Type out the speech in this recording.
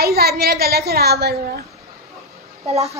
Guys आज मेरा गला खराब है, थोड़ा गला।